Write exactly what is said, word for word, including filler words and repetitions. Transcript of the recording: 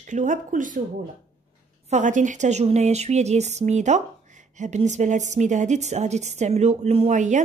تشكلوها بكل سهولة. فغادي نحتاجو هنايا شوية ديال السميده. بالنسبة لهاد السميده هذه غادي تستعملوا ال moyen.